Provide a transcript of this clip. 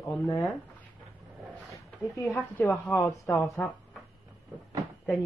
On there. If you have to do a hard start up, then